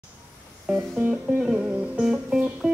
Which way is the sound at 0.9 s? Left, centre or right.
Centre.